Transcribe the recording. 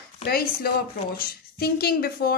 Very slow approach. Thinking before.